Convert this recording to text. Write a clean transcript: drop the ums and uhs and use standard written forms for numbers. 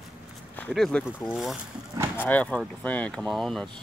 It is liquid cool. I have heard the fan come on. That's